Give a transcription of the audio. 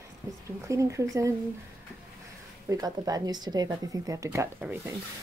There's been cleaning crews in. We got the bad news today that they think they have to gut everything.